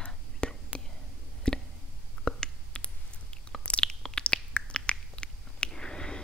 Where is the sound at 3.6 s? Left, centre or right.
Centre.